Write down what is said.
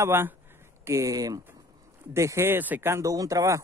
Que dejé secando un trabajo.